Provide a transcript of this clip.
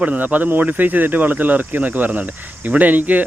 അപ്പോൾ അത് മോഡിഫൈ ചെയ്തിട്ട് വെള്ളത്തിൽ ഇറക്കി എന്നൊക്കെ പറയുന്നുണ്ട്. ഇവിടെ എനിക്ക്